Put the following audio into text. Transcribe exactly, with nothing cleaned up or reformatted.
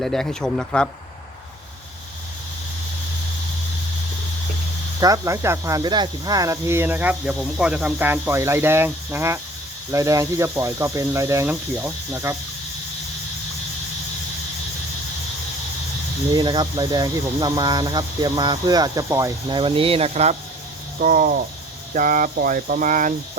ไรแดงให้ชมนะครับ ครับหลังจากผ่านไปได้ สิบห้า นาทีนะครับ เดี๋ยวผมก็จะทำการปล่อยไรแดงนะฮะ ไรแดงที่จะปล่อยก็เป็นไรแดงน้ำเขียวนะครับ นี่นะครับไรแดงที่ผมนำมานะครับ เตรียมมาเพื่อจะปล่อยในวันนี้นะครับ ก็จะปล่อยประมาณ